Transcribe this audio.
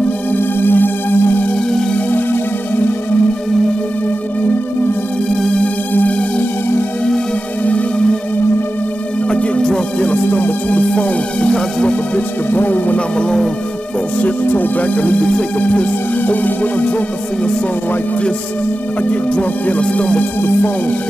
I get drunk and I stumble to the phone and conjure up a bitch to bone when I'm alone. Oh shit, I told back I need to take a piss. Only when I'm drunk I sing a song like this. I get drunk and I stumble to the phone.